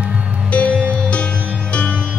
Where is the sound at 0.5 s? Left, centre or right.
Left.